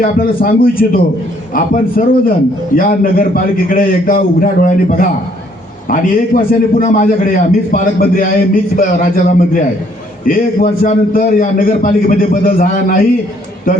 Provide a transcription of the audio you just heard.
आपल्याला सांगू इच्छितो, आपण सर्वजण या नगरपालिकेकडे एकदा उघड्या डोळ्यांनी बघा आणि एक वर्षाने पुन्हा माझ्याकडे या. मीच पालकमंत्री आहे, मीच राज्याचा मंत्री आहे. एक वर्षानंतर या नगरपालिकेमध्ये बदल झाला नाही तर.